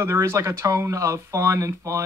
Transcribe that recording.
There is like a tone of fun and fun.